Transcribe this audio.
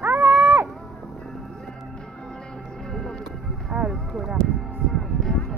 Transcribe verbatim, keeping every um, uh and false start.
Allez! Ah, le connard.